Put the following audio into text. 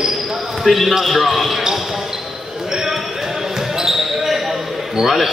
Did not drop. Morales.